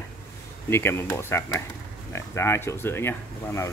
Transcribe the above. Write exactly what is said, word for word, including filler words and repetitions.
Đi kèm một bộ sạc này. Đấy, giá hai triệu rưỡi nhá. Các bạn nào.